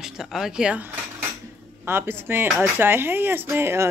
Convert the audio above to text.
नाश्ता आ गया। आप इसमें चाय है या इसमें?